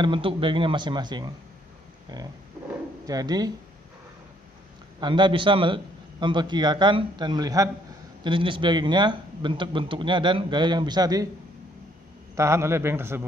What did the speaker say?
Bentuk bearingnya masing-masing. Oke. Jadi Anda bisa memperkirakan dan melihat jenis-jenis bearingnya, bentuk-bentuknya, dan gaya yang bisa ditahan oleh bearing tersebut.